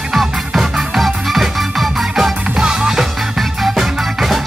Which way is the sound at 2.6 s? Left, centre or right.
Right.